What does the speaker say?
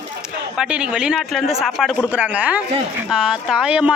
பாட்டி இன்னைக்கு வெளிநாட்டிலேருந்து சாப்பாடு கொடுக்குறாங்க. தாயம்மா.